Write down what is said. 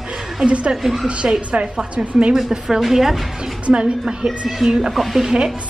I just don't think this shape's very flattering for me with the frill here, because my hips are huge. I've got big hips.